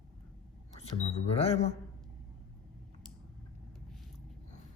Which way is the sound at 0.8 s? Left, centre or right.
Left.